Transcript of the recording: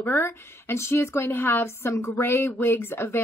And she is going to have some gray wigs available.